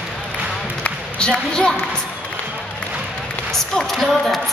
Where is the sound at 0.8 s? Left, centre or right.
Left.